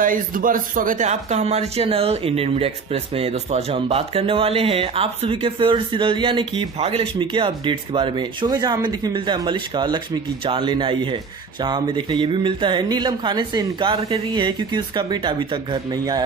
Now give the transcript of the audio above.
Guys, दोबारा से स्वागत है आपका हमारे channel Indian media express में। दोस्तों आज हम बात करने वाले हैं आप सभी के फेवरेट सीरियल यानी कि भाग्यलक्ष्मी के अपडेट्स के बारे में। शो में जहां हमें देखने मिलता है मलिश्का लक्ष्मी की जान लेने आई है, जहां हमें देखने ये भी मिलता है नीलम खाने से इनकार कर रही है क्योंकि उसका बेटा अभी तक घर नहीं आया।